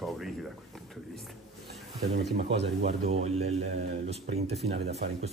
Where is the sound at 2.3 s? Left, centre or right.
Right.